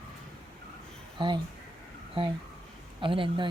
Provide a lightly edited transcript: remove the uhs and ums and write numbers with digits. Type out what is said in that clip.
Hi hi, അവനെന്താ?